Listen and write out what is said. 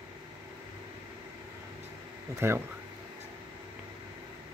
Tiếp theo.